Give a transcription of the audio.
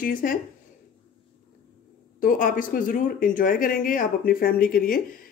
चीज़ है, तो आप इसको ज़रूर इंजॉय करेंगे। आप अपनी फैमिली के लिए।